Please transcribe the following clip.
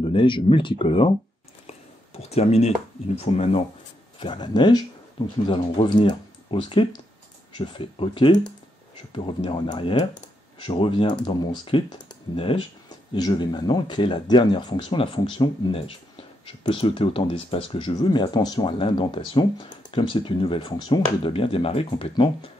De neige multicolore. Pour terminer, il nous faut maintenant faire la neige. Donc nous allons revenir au script. Je fais OK. Je peux revenir en arrière. Je reviens dans mon script neige et je vais maintenant créer la dernière fonction, la fonction neige. Je peux sauter autant d'espace que je veux, mais attention à l'indentation. Comme c'est une nouvelle fonction, je dois bien démarrer complètement.